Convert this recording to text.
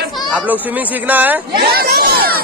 आप लोग स्विमिंग सीखना है?